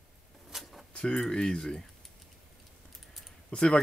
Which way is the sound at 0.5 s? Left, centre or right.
Centre.